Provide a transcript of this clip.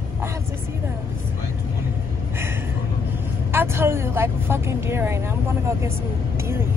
I have to see those. Like 20. I totally look like a fucking deer right now. I'm gonna go get some deer.